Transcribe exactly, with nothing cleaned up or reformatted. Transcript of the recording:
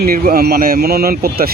মানে মনোনয়ন প্রত্যাশী।